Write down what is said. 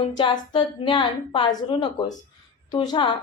जास्त ज्ञान पाझरू नकोस. तुझ्या.